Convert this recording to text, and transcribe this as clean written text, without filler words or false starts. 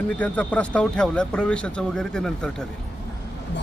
त्यांनी त्यांचा प्रस्ताव ठेवला, प्रवेशाचं वगैरे ते नंतर ठरेल.